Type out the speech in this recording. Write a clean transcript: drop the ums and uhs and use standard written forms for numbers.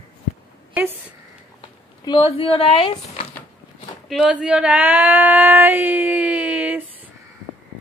Close your eyes, close your eyes.